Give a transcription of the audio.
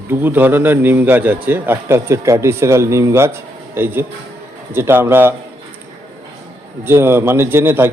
দু ধরনের নিম গাছ আছে। একটা হচ্ছে ট্র্যাডিশনাল নিম গাছ, এই যে যেটা আমরা যে মানে জেনে থাকি।